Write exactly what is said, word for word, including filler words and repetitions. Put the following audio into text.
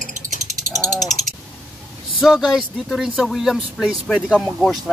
So guys, dito rin sa Williams Place, pwede kang mag-horse.